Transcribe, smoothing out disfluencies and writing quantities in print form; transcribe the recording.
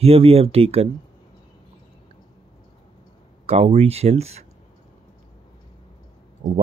Here we have taken cowrie shells.